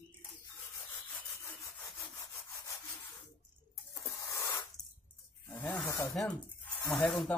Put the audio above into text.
Tá vendo? Tá fazendo? Uma régua não tá.